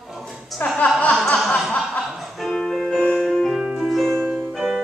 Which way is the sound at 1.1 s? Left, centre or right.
Centre.